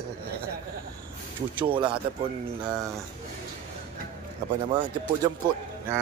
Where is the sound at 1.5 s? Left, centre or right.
Right.